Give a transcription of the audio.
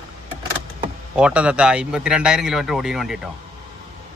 ഓട്ടം തത്ത 52,000 കിലോമീറ്റർ ഓടിന് വേണ്ടിട്ടോ.